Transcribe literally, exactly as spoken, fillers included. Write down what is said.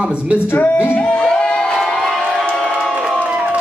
Is Mister V.